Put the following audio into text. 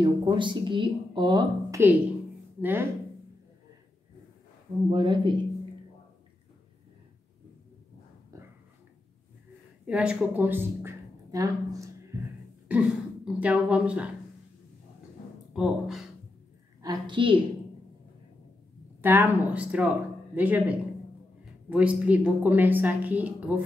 Eu consegui, ok, né? Vamos ver. Eu acho que eu consigo, tá? Então, vamos lá. Ó, aqui tá a amostra, ó. Veja bem. Vou começar aqui, vou